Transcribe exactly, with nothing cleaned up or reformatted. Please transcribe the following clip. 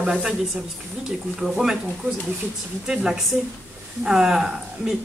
Bataille des services publics et qu'on peut remettre en cause l'effectivité de l'accès. Euh, mais.